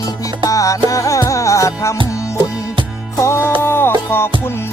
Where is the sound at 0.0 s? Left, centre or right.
Left.